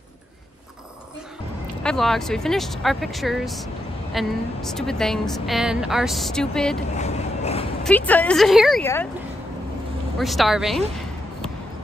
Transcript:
Hi vlog, so we finished our pictures and stupid things, and our stupid pizza isn't here yet. We're starving.